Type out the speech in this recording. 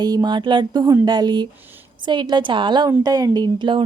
మాట్లాడుతూ ఉండాలి. సో ఇట్లా చాలా ఉంటాయండి ఇంట్లో.